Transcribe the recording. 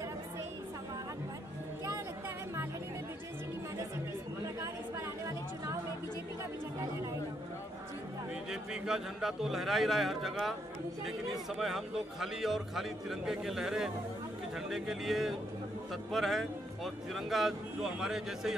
तरफ से इस आह्वान पर क्या लगता है, मालवणी में ब्रजेश जी की मेहनत से किस प्रकार इस बार आने वाले चुनाव में बीजेपी का भी झंडा लहराएगा? बीजेपी का झंडा तो लहरा ही रहा है हर जगह, लेकिन इस समय हम लोग खाली और खाली तिरंगे के लहरे के झंडे के लिए तत्पर हैं और तिरंगा जो हमारे जैसे ही।